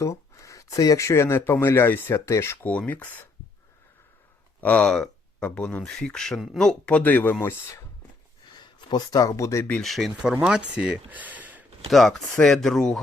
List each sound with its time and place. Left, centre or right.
0.0 s speech: left
2.2 s speech: left
2.6 s speech: left
4.6 s speech: centre
6.9 s speech: left
7.4 s speech: left
8.5 s speech: left
9.8 s speech: centre; by 11.6 s right
11.9 s speech: centre